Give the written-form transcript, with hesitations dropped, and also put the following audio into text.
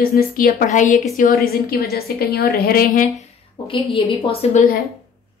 Business की या पढ़ाई या किसी और रीज़न की वजह से कहीं और रह रहे हैं। ओके, ये भी पॉसिबल है।